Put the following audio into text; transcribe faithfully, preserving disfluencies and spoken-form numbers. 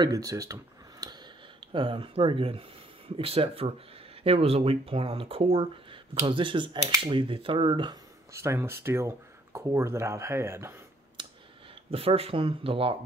Very good system. Um, very good, except for it was a weak point on the core, because this is actually the third stainless steel core that I've had. The first one, the lock